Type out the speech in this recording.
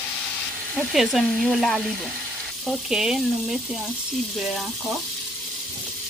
Ok zanmi m yo, la li bon. Ok, nou mete yon ti bè ankò.